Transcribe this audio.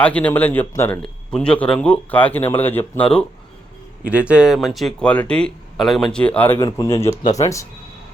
కాకి నెమలి అని చెప్తున్నారండి. పుంజు ఒక రంగు కాకి నెమలిగా చెప్తున్నారు. ఇదైతే మంచి క్వాలిటీ, అలాగే మంచి ఆరోగ్యమైన పుంజు అని చెప్తున్నారు ఫ్రెండ్స్.